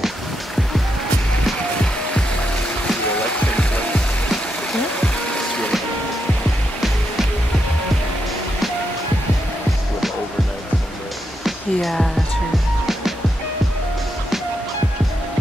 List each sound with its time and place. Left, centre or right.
3.3 s music: left
11.4 s music: centre